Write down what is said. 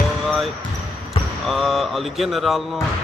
Ali generalno.